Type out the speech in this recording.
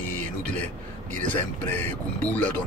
È inutile dire sempre Kumbulla.